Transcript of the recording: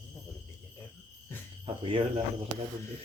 അപ്പൊ ഈ അല്ലാണ്ട് പ്രശ്നമുണ്ട്.